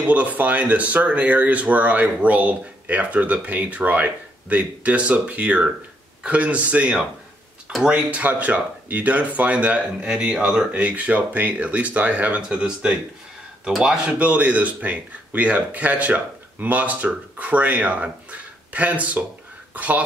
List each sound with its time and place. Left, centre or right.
0.0 s speech: right